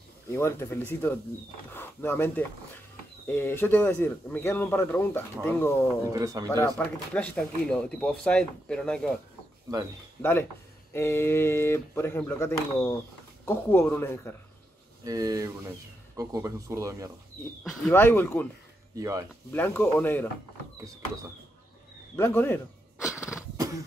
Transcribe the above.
Igual te felicito nuevamente. Yo te voy a decir, me quedaron un par de preguntas que tengo Me interesa, me interesa. Para que te explayes tranquilo, tipo offside, pero nada que ver. Dale. Dale. Por ejemplo, acá tengo Coscu o Brunenger. Brunella. Coscu me parece un zurdo de mierda. Ibai o el Kun. Ibai. ¿Blanco o negro? ¿Qué cosa? Blanco o negro.